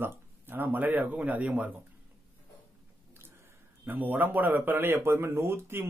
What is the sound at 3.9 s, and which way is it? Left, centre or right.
Speech, right.